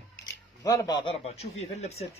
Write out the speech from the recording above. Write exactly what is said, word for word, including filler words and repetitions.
ضربه ضربه تشوفي في اللبسه.